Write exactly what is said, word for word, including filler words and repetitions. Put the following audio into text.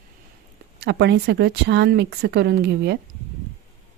आपण हे सगळं छान मिक्स करून घेऊयात.